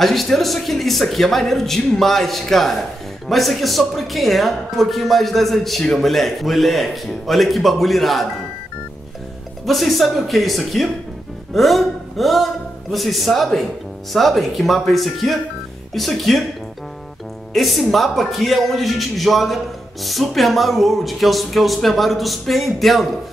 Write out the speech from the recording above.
A gente tem, olha só que isso aqui é maneiro demais, cara. Mas isso aqui é só pra quem é um pouquinho mais das antigas, moleque. Moleque, olha que bagulho irado. Vocês sabem o que é isso aqui? Hã? Hã? Vocês sabem? Sabem que mapa é esse aqui? Isso aqui. Esse mapa aqui é onde a gente joga Super Mario World, que é o Super Mario do Super Nintendo.